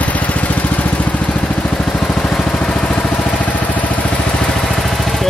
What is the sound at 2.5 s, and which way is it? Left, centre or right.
Vehicle, left.